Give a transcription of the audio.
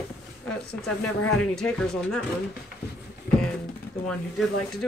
But since I've never had any takers on that one, and the one who did like to do